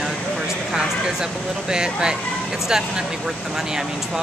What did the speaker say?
Of course, the cost goes up a little bit, but it's definitely worth the money. I mean, 12.